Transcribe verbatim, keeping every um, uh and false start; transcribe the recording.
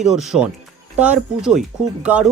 নিদর্শন। তার পুজোয় খুব গাঢ়।